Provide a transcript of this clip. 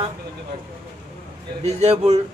Disabled.